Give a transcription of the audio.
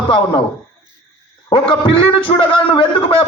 ఉన్నావు? ఒక పిల్లిని చూడగానే నువ్వు ఎందుకు?